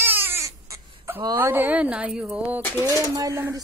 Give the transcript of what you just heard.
अरे नहीं हो के माइल।